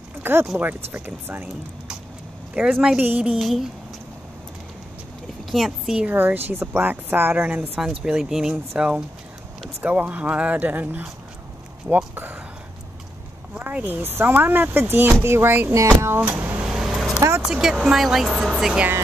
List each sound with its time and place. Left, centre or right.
0.2 s speech: right
2.6 s speech: right
3.3 s speech: centre
5.5 s speech: centre
6.1 s speech: right
7.7 s speech: centre; by 11.1 s right
13.6 s speech: right
16.2 s speech: right
16.6 s vehicle: centre
17.4 s speech: centre